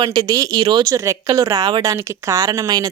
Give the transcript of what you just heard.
వంటిది ఈరోజు రెక్కలు రావడానికి కారణమైన.